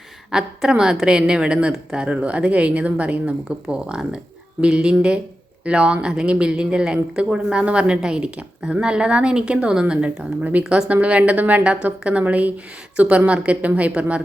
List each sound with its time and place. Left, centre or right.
0.3 s a woman's voice: centre